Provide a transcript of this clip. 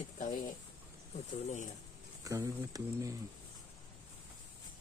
Gawe wudune ya. Gawe wudune.